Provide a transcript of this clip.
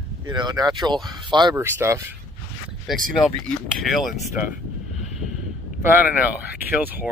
You know, natural fiber stuff. Next thing you know, I'll be eating kale and stuff. But I don't know, kale's horrible.